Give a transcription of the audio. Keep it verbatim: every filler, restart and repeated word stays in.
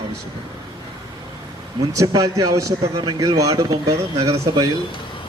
ആവശ്യപ്പെടും. Municipality ആവശ്യപ്പെടണമെങ്കിൽ ward member നഗരസഭയിൽ.